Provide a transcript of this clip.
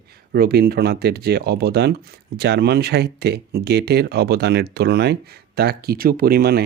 রবীন্দ্রনাথের যে অবদান, জার্মান সাহিত্যে গেটের অবদানের তুলনায় তা কিছু পরিমাণে।